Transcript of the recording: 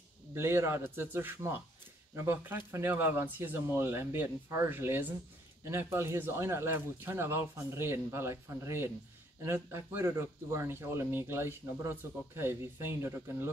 Bläda, daut sitt soo schmock. Un oba krakjt vondoag woa wie ons hia soo mol een bät Varsch läsen. Un ekj well hia soo eena, wua kjeena well von räden, well ekj von räden. Un daut, ekj weet daut uk, doa woaren nich aule mie jlikjen, oba daut es uk okay. Wie finjen daut uk en